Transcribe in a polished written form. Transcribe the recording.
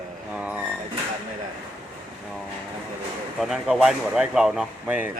อ๋อ ไปที่ทานไม่ได้ อ๋อ ตอนนั้นก็ไว้หนวดไว้เกลาเนาะไม่